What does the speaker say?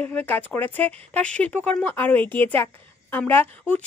কাজ করেছে, তার শিল্পকর্ম আরও এগিয়ে যাক। আমরা উচ্চ।